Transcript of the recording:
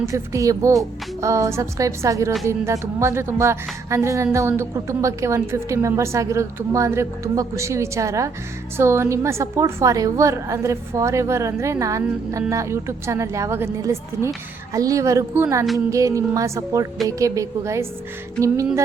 150 above subscribes ಆಗಿರೋದ್ರಿಂದ ತುಂಬ ಅಂದರೆ ತುಂಬ, ಅಂದರೆ ನನ್ನ ಒಂದು ಕುಟುಂಬಕ್ಕೆ 150 ಮೆಂಬರ್ಸ್ ಆಗಿರೋದು ತುಂಬ ಅಂದರೆ ತುಂಬ ಖುಷಿ ವಿಚಾರ. ಸೊ ನಿಮ್ಮ support for ever ಅಂದರೆ, ಫಾರ್ ಎವರ್ ಅಂದರೆ ನಾನು ನನ್ನ ಯೂಟ್ಯೂಬ್ ಚಾನಲ್ ಯಾವಾಗ ನಿಲ್ಲಿಸ್ತೀನಿ ಅಲ್ಲಿವರೆಗೂ ನಾನು ನಿಮಗೆ ನಿಮ್ಮ ಸಪೋರ್ಟ್ ಬೇಕೇ ಬೇಕು ಗೈಸ್. ನಿಮ್ಮಿಂದ.